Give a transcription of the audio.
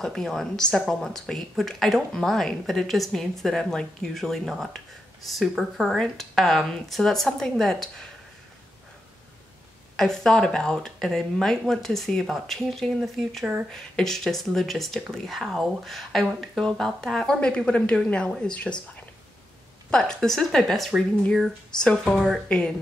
Put me on several months wait, which I don't mind, but it just means that I'm like usually not super current. So that's something that I've thought about and I might want to see about changing in the future. It's just logistically how I want to go about that, or maybe what I'm doing now is just fine. But this is my best reading year so far in